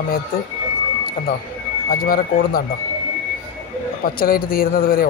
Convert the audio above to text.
സമയത്ത് കണ്ടോ ഹാജിമാരൊക്കെ ഓടുന്നുണ്ടോ? പച്ച ലൈറ്റ് തീരുന്നത് വരെ.